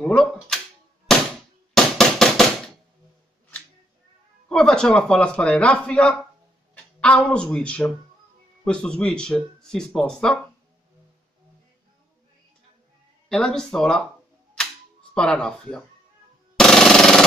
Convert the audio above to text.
Come facciamo a farla sparare raffica? Ha uno switch. Questo switch si sposta e la pistola spara raffica.